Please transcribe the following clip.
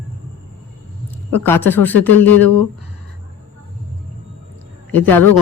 কাঁচা সর্ষের তেল দিয়ে দেবো, এতে আরও।